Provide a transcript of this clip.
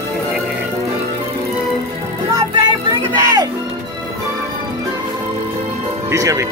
Come on, babe, bring him in! He's gonna be.